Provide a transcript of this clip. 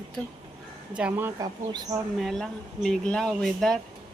তো জামা কাপড় সব মেলা, মেঘলা ওয়েদার।